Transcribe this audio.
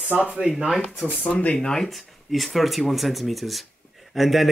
Saturday night till Sunday night is 31 centimeters. And then